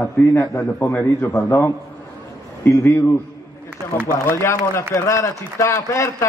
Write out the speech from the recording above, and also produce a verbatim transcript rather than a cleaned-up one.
Mattina, dal pomeriggio, pardon, il virus. Siamo qua, vogliamo una Ferrara città aperta.